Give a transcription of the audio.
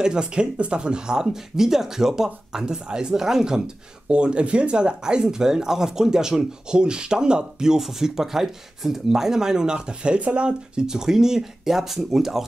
Etwas Kenntnis davon haben, wie der Körper an das Eisen rankommt. Und empfehlenswerte Eisenquellen, auch aufgrund der schon hohen Standard-Bioverfügbarkeit, sind meiner Meinung nach der Feldsalat, die Zucchini, Erbsen und auch